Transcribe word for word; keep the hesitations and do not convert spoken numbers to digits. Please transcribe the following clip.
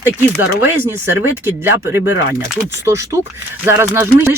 Такі здоровезні серветки для прибирання. Тут сто штук. Зараз на знижці.